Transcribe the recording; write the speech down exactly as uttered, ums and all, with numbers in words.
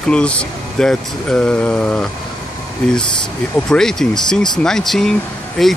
That uh, is operating since nineteen eighty.